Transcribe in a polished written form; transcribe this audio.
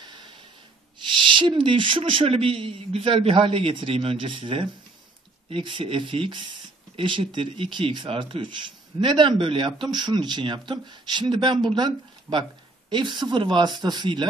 Şimdi şunu şöyle bir güzel bir hale getireyim önce size. Eksi fx eşittir 2x artı 3. Neden böyle yaptım? Şunun için yaptım. Şimdi ben buradan bak f0 vasıtasıyla.